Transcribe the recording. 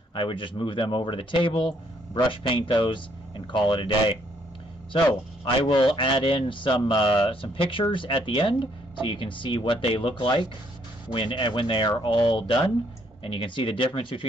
I would just move them over to the table, brush paint those, and call it a day. So I will add in some pictures at the end so you can see what they look like when they are all done, and you can see the difference between